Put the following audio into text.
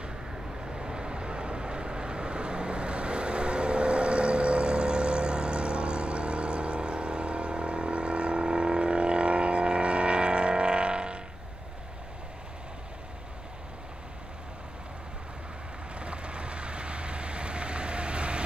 (no speech)